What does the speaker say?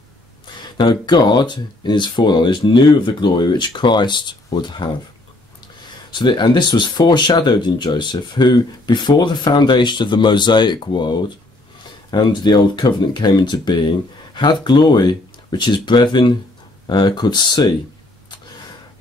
Now God, in his foreknowledge, knew of the glory which Christ would have. And this was foreshadowed in Joseph, who, before the foundation of the Mosaic world and the Old Covenant came into being, had glory which his brethren could see.